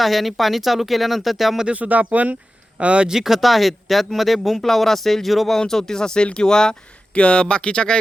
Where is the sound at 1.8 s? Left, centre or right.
Right.